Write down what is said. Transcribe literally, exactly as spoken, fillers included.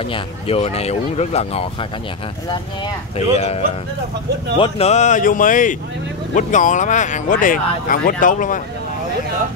Cả nhà, dừa này uống rất là ngọt ha cả nhà ha. Lên nha. Thì uh, quýt nữa Yumi, quýt ngon lắm á, ăn quýt đi, ăn quýt tốt lắm á.